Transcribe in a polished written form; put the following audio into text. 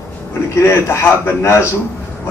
ولكي لا يتحاب الناس.